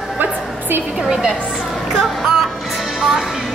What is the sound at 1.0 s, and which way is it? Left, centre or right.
Speech, centre.